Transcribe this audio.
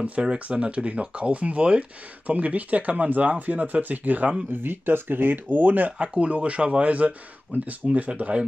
Ferrex dann natürlich noch kaufen wollt. Vom Gewicht her kann man sagen, 440 Gramm wiegt das Gerät ohne Akku logischerweise und ist ungefähr